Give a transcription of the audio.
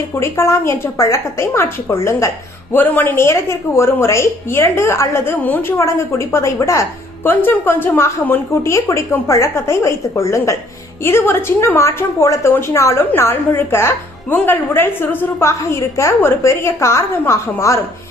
குடிக்கலாம் என்ற பழக்கத்தை மாற்றிக்கொள்ளுங்கள். ஒரு மணி நேரத்திற்கு ஒரு முறை 2 அல்லது 3 மடங்கு குடிப்பதை விட கொஞ்சம் கொஞ்சமாக முன்கூட்டியே குடிக்கும் பழக்கத்தை வைத்துக் கொள்ளுங்கள். இது ஒரு சின்ன மாற்றம் போல தோன்றினாலும் நாள் முழுக்க உங்கள் உடல் சுறுசுறுப்பாக இருக்க ஒரு பெரிய காரணமாக மாறும்.